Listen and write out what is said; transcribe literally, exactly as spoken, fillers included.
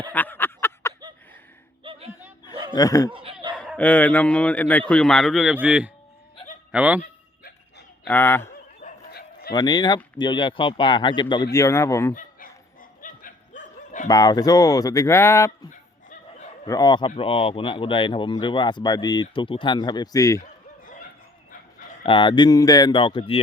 เออเออนำในคุยกับหมารู้เรื่อง FC ครับผม อ่า วันนี้นะครับ เดี๋ยวจะเข้าป่าหาเก็บดอกกระเจียวนะครับผม บ่าวไทโซ่สวัสดีครับ รอครับรอคุณนะคุณใดนะครับผมหรือว่าสบายดีทุกทุกท่านครับ FC อ่าดินแดนดอกกระเจียว